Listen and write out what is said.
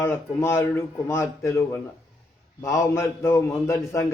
కుమారుడు కుమార్తెలు ఉన్నారు. బావమరితో ముందటి సంగతి.